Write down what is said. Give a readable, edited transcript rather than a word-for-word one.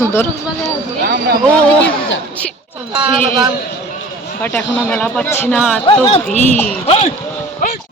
সুন্দর। ও, বাট এখনো মেলা পাচ্ছি না, এত ভিড়।